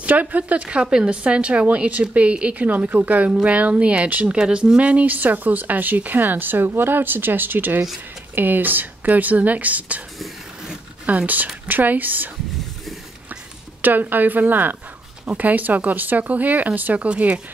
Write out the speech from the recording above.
Don't put the cup in the center. I want you to be economical, going round the edge and get as many circles as you can. So what I would suggest you do is go to the next and trace. Don't overlap. Okay, so I've got a circle here and a circle here.